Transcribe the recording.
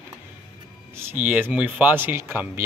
Y es muy fácil cambiar.